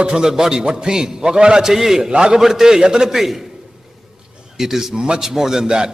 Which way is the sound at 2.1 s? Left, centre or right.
Right.